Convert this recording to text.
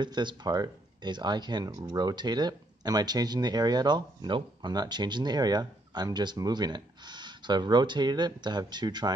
With this part is I can rotate it. Am I changing the area at all? Nope, I'm not changing the area. I'm just moving it. So I've rotated it to have two triangles.